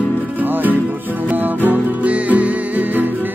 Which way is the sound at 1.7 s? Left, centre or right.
Right.